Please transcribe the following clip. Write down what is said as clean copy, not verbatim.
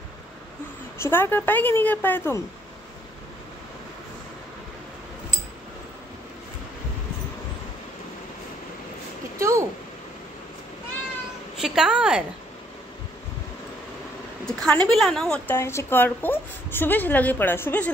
शिकार कर पाए कि नहीं कर पाए तुम? किट्टू शिकार खाने भी लाना होता है शिकार को। सुबह से लगे पड़ा, सुबह से।